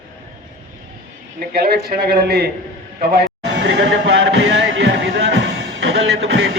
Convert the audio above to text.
ಇನ್ನು ಕೆಲವೇ ಕ್ಷಣಗಳಲ್ಲಿ ಕವಾಯತು. Shri Gaddeppa RPI DR Bidar ಮೊದಲನೇ ತುಕಡಿ.